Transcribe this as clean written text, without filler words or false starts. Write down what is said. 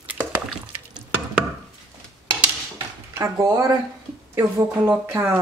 Agora eu vou colocar